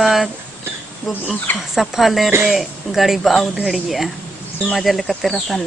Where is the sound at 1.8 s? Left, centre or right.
Centre.